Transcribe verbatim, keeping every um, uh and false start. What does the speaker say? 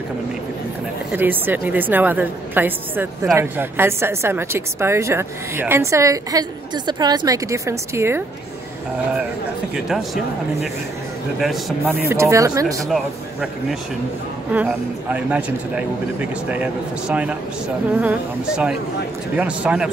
Come and meet people and connect. It is certainly, there's no other place that, that No, exactly. has so, so much exposure. Yeah. And so has, does the prize make a difference to you? Uh, I think it does, yeah. I mean, it, it, there's some money For involved. There's, development? there's a lot of recognition. Mm. Um, I imagine today will be the biggest day ever for sign-ups um, Mm-hmm. on the site. To be honest, sign-ups